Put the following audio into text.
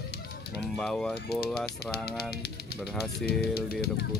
Membawa bola serangan berhasil direbut.